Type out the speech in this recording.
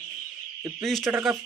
Play store का।